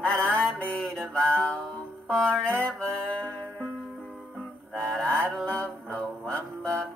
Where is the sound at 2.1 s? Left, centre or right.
Centre.